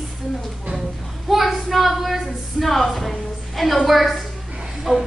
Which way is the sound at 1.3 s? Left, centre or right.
Centre.